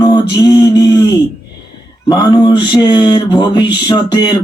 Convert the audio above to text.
জিনই মানুষের ভবিষ্যতের।